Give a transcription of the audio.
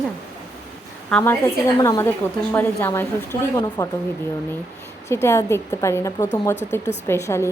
না? আমার কাছে যেমন আমাদের প্রথমবারের জামাই ষষ্ঠীরই কোনো ফটো ভিডিও নেই, সেটা দেখতে পারি না। প্রথম বছর তো একটু স্পেশালই।